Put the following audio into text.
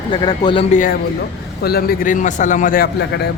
आपल्याकडे कोलंबी आहे बोललो, कोलंबी ग्रीन मसालामध्ये आपल्याकडे.